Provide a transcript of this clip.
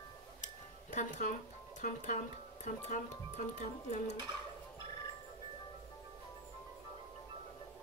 Tam tam tam tam tam tam tam tam nam nam.